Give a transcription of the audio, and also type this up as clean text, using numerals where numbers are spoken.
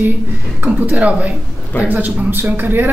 Komputerowej. Tak zaczął pan swoją karierę.